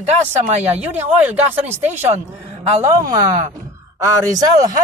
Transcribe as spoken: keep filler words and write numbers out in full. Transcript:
Gas sa may uh, Uni Oil Gasoline Station along uh, uh, Rizal.